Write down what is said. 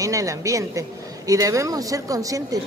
El ambiente y debemos ser conscientes.